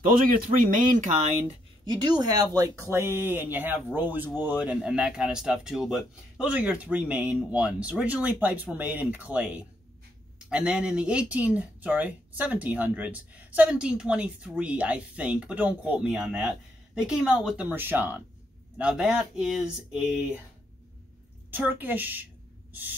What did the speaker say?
Those are your three main kind. You do have like clay and you have rosewood and that kind of stuff too, but those are your three main ones. Originally, pipes were made in clay. And then in the 1700s, 1723, I think, but don't quote me on that, they came out with the Meerschaum. Now that is a Turkish